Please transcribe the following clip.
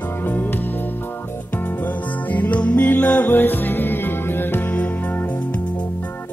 Maski long mila vai singare.